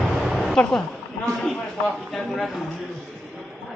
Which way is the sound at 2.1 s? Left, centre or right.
Centre.